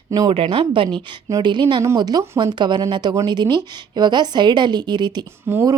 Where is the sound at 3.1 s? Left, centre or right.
Right.